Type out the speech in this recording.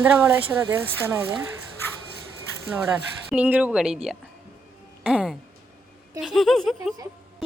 ಚಂದ್ರಮೌಳೇಶ್ವರ ದೇವಸ್ಥಾನ ಇದೆ, ನೋಡೋಣ. ನಿಂಗೆ ರೂಪಗಳಿದೆಯಾ?